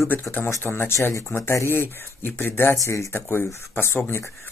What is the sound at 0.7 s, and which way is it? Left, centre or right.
Speech, left.